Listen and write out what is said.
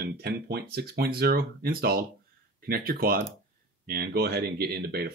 10.6.0 installed, connect your quad, and go ahead and get into Betaflight.